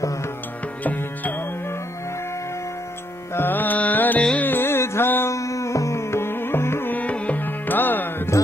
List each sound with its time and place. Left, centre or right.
3.3 s music: left
5.3 s music: left
6.9 s music: left